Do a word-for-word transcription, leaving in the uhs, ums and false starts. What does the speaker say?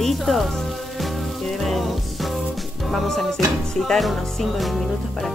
Que deben, vamos a necesitar unos cinco o diez minutos para